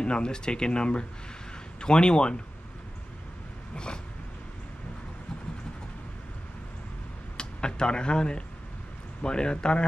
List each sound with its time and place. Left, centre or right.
0.0 s a man's voice: centre
3.7 s a sound: centre
7.3 s a man's voice: centre